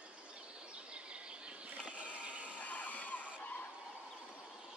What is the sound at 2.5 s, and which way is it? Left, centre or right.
Vehicle, left.